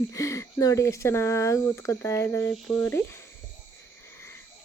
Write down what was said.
ನೋಡಿ ಎಷ್ಟು ಚೆನ್ನಾಗಿ ಊದ್ಕೋತಾ ಇದ್ದಾವೆ ಪೂರಿ.